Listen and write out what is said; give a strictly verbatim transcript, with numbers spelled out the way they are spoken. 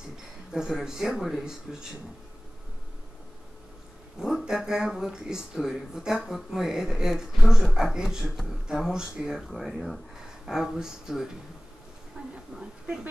Которые все были исключены. Вот такая вот история. Вот так вот мы, это, это тоже, опять же, к тому, что я говорила об истории. Понятно. Теперь.